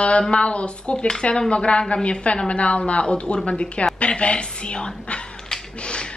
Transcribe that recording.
Malo skupljeg cjenovnog ranga mi je fenomenalna od Urban Decay. Perversion.